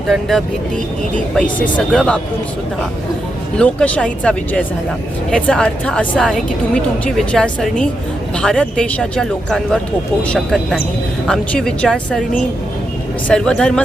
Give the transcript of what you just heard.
दंड, भीती, ईडी, पैसे सगळं वापरून सुद्धा लोकशाहीचा विजय झाला. ह्याचा अर्थ असा आहे की तुम्ही तुमची विचारसरणी भारत देशाच्या लोकांवर थोपवू शकत नाही. आमची विचारसरणी सर्वधर्म.